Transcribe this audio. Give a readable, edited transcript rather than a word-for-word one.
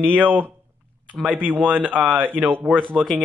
NIO might be one, you know, worth looking